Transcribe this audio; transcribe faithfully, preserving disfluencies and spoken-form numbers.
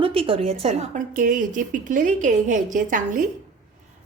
कृती करूया. चला, आपण केळी जी पिकलेली केळी घ्यायची आहे चांगली.